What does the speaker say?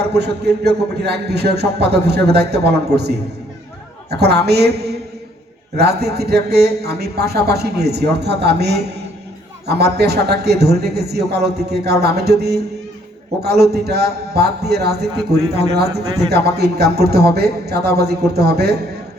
পরিষদ কেন্দ্রীয় কমিটির আইন বিষয়ক সম্পাদক হিসেবে দায়িত্ব পালন করছি। এখন আমি রাজনীতিটাকে আমি পাশাপাশি নিয়েছি, অর্থাৎ আমি আমার পেশাটাকে ধরে রেখেছি ওকালতিকে। কারণ আমি যদি ওকালতিটা বাদ দিয়ে রাজনীতি করি তাহলে রাজনীতি থেকে আমাকে ইনকাম করতে হবে, চাঁদাবাজি করতে হবে।